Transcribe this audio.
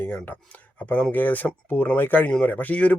കേട്ടോ. അപ്പോൾ നമുക്ക് ഏകദേശം പൂർണ്ണമായി കഴിഞ്ഞു എന്ന് പറയാം. പക്ഷേ ഈ ഒരു